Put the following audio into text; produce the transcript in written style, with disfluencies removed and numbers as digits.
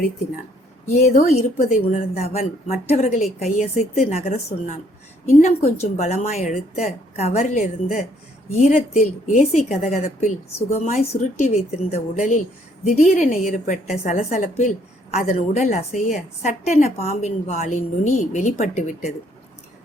அழுத்தினான். ஏதோ இருப்பதை உணர்ந்த அவன் மற்றவர்களை கையசைத்து நகர சொன்னான். இன்னும் கொஞ்சம் பலமாய் அழுத்த கவரிலிருந்த ஈரத்தில் ஏசி கதகதப்பில் சுகமாய் சுருட்டி வைத்திருந்த உடலில் திடீரென ஏற்பட்ட சலசலப்பில் அதன் உடல் அசைய சட்டென பாம்பின் வாலின் நுனி வெளிப்பட்டு விட்டது.